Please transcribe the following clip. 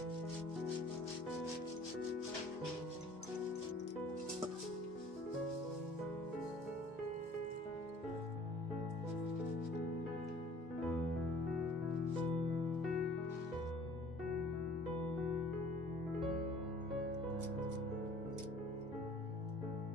(no speech)